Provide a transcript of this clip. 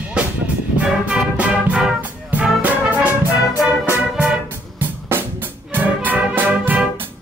(no speech)